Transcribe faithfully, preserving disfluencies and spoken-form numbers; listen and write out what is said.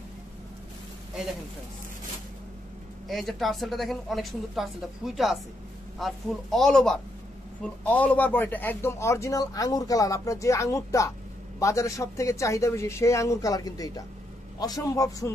এই দেখেন ফ্রেন্ডস, এই যে টার্সেলটা দেখেন, অনেক সুন্দর টার্সেলটা, ফুইটা আছে। আর full all over, full all over বডিটা একদম অরিজিনাল আঙুর কালার। আপনার যে আঙুরটা বাজারে সব থেকে চাহিদা বেশি, সেই আঙুর কালার কিন্তু এটা অসম্ভব সুন্দর।